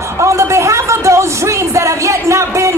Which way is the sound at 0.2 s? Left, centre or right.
Right.